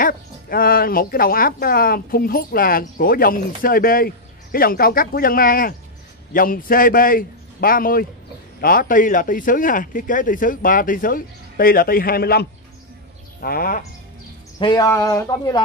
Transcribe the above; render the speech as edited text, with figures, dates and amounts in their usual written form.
Áp một cái đầu áp phun thuốc là của dòng CB, cái dòng cao cấp của Yanmar, dòng CB30. Đó, ti là ti sứ ha, thiết kế ti sứ, 3 ti sứ, ti là ti 25. Đó. Thì coi như là.